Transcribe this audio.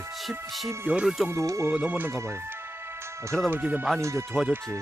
10열흘 정도 넘었는가 봐요. 그러다 보니까 이제 많이 이제 좋아졌지.